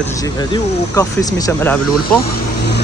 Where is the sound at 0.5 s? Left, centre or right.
Centre.